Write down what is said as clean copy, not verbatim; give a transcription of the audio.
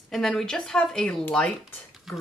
And then we just have a light